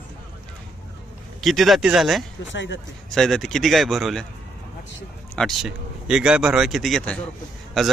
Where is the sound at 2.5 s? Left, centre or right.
Left.